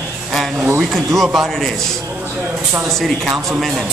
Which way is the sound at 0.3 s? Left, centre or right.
Centre.